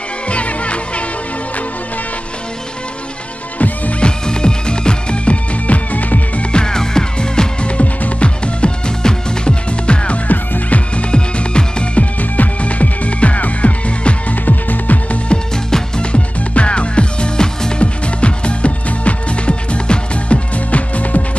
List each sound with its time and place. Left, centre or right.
0.3 s music: left
3.5 s music: left
4.0 s music: left
6.5 s music: centre
7.6 s music: left
10.2 s music: left
11.0 s music: left
14.4 s music: left
15.2 s music: centre; by 21.2 s left